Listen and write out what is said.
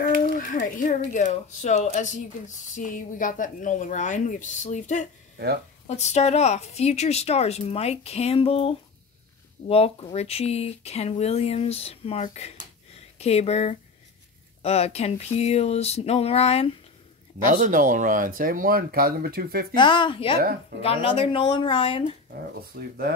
All right, here we go. So, as you can see, we got that Nolan Ryan. We have sleeved it. Yep. Let's start off. Future stars, Mike Campbell, Walt Ritchie, Ken Williams, Mark Caber, Ken Peels, Nolan Ryan. Another Nolan Ryan. Same one. Card number 250. Ah, yep. Yeah, we got another Nolan Ryan. All right, we'll sleeve that.